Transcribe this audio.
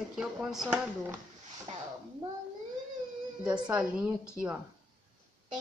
Aqui é o condicionador dessa linha aqui, ó.